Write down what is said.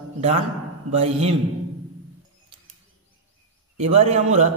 done by him. এবারে আমরা